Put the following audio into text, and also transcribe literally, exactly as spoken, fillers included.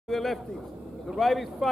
The lefties. The righties five.